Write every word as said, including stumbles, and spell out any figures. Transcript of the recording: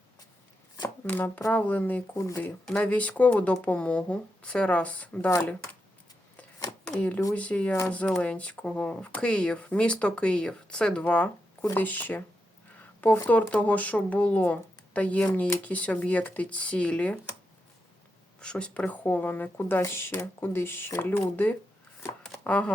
Направлений куди? На військову допомогу. Це раз. Далі. Ілюзія Зеленського. В Київ. Місто Київ. Це два. Куди ще? Повтор того, що було. Таємні якісь об'єкти, цілі. Щось приховане. Куди ще? Куди ще? Люди. Ага.